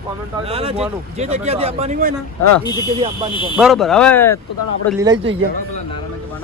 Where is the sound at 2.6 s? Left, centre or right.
Centre.